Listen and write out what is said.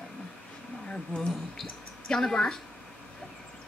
Marble. Gonna blush.